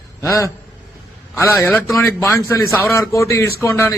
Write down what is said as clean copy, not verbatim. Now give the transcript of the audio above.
ಅಲ್ಲ, electronic bonds ಅಲ್ಲಿ ಸಾವಿರಾರು ಕೋಟಿ ಇಸ್ಕೊಂಡ.